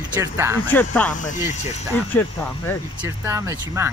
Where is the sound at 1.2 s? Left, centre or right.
Left.